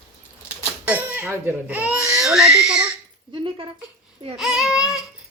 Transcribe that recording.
జర జర. ఓ లడ్డు కరా, జున్ని కరా.